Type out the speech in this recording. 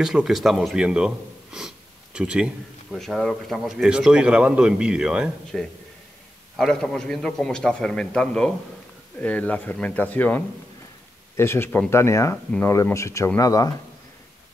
Es lo que estamos viendo, Chuchi? Pues ahora lo que estamos viendo Estoy grabando en vídeo, ¿eh? Sí. Ahora estamos viendo cómo está fermentando. La fermentación es espontánea, no le hemos echado nada.